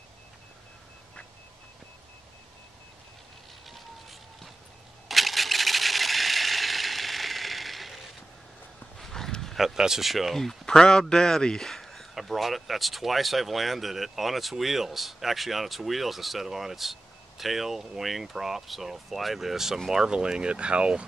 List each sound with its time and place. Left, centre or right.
3.6 s vehicle: centre
5.0 s a sound: centre
8.9 s horse: centre
9.8 s speech: centre